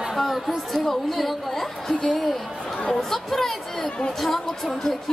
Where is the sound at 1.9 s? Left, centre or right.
Left.